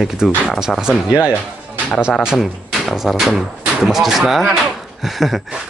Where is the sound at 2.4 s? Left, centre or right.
Centre.